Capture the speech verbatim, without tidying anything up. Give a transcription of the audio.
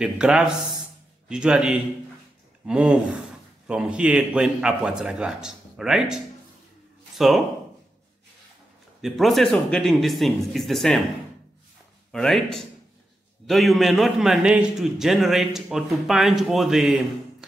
The graphs usually move from here going upwards like that. All right? So the process of getting these things is the same. All right? Though you may not manage to generate or to punch all the